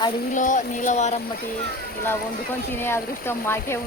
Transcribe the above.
అడవిలో నీలవారమ్మటి ఇలా వండుకొని తినే అదృష్టం మాకే.